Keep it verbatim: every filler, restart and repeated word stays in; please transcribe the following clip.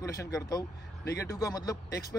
Calculation करता हूँ। Negative का मतलब एक्सपेंस।